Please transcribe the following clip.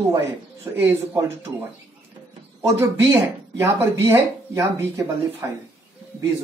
2y है, so a is equal to 2y। और जो b है, यहां पर b है, यहां b के बदले 5 है, b is।